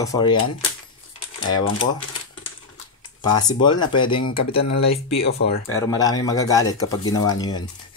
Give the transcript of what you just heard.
PO4 yan. Ewan ko. Possible na pwedeng kabitan ng LiFePO4, pero maraming magagalit kapag ginawa nyo yun.